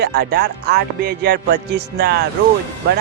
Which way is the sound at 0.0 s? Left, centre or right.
Right.